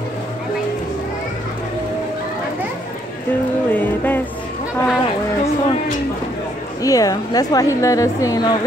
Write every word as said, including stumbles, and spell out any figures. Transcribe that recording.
Do it best hardware store. Yeah, that's why he let us in over.